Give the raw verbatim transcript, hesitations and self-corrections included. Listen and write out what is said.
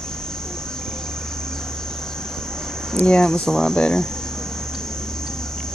Yeah, it was a lot better.